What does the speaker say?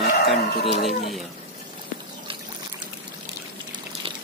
Makan untuk lelenya ya.